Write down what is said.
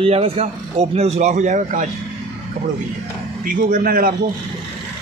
जाएगा इसका ओपनर सुराख हो जाएगा कांच कपड़ों के लिए। पीको करना अगर आपको।